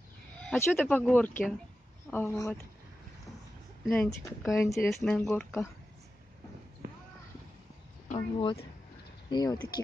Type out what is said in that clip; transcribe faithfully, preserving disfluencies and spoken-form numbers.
А что ты по горке? А вот. Гляньте, какая интересная горка. Вот. И вот такие.